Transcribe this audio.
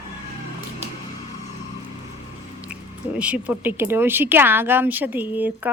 രോഷി പൊട്ടിക്ക. രോഷിക്ക് ആകാംക്ഷ തീർക്കാൻ.